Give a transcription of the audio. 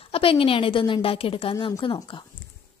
അപ്പോൾ എങ്ങനെയാണ് ഇതൊന്ന് ഉണ്ടാക്കിയെടുക്കാമെന്ന് നമുക്ക് നോക്കാം.